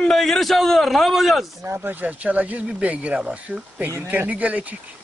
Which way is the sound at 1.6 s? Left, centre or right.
Right.